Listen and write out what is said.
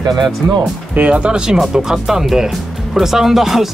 たいなやつの、新しいマットを買ったんで、これサウンドハウス。